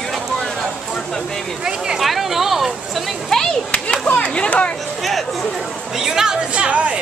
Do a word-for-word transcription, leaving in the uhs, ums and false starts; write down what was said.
Unicorn and a horse have babies? Right here. I don't know. Something. Hey! Unicorn! Unicorn! Kids! The unicorn's shy.